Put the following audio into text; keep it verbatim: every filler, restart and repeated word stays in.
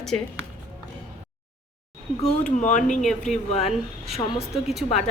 Good morning everyone. সমস্ত কিছু বাজার।